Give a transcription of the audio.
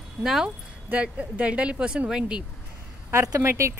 Now the elderly person went deep. Arithmetic.